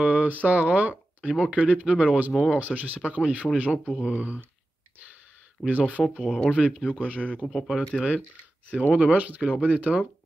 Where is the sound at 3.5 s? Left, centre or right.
Left.